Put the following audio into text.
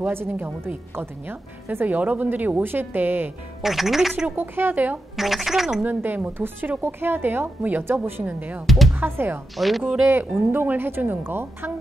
좋아지는 경우도 있거든요. 그래서 여러분들이 오실 때 물리치료 꼭 해야 돼요? 뭐 시간 없는데 뭐 도수치료 꼭 해야 돼요? 뭐 여쭤보시는데요. 꼭 하세요. 얼굴에 운동을 해주는 거.